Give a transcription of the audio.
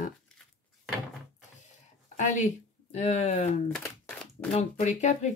Allez, donc pour les Capricornes.